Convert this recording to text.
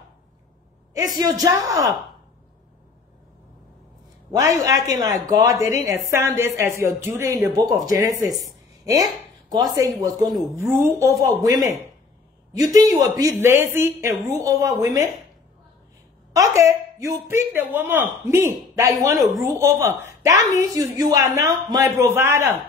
It's your job. Why are you acting like God didn't assign this as your duty in the book of Genesis? Eh? God said he was going to rule over women. You think you will be lazy and rule over women? Okay, you pick the woman, me, that you want to rule over. That means you are now my provider.